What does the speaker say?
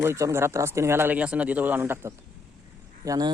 विचारून घरात त्रास तेन व्हायला लागला की असं नदीजवळ आणून टाकतात. यानं.